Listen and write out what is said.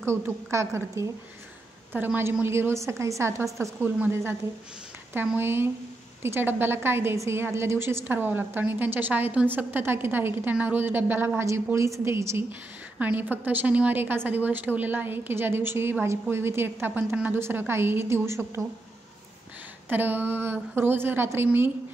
कौतुक का करते? तर माझी मुलगी रोज सकाळी 7 वाजता स्कूलमध्ये जाते, त्यामुळे तिच्या डब्याला काय द्यायचं हे आदल्या दिवशीच ठरवावं लागतं. आणि त्यांच्या शाळेतून सक्त ताकीद आहे की त्यांना रोज डब्याला भाजी पोळीच द्यायची आणि फक्त शनिवार एक असा दिवस ठेवलेला आहे की ज्या दिवशी भाजीपोळी व्यतिरिक्त आपण त्यांना दुसरं काहीही देऊ शकतो. तर रोज रात्री मी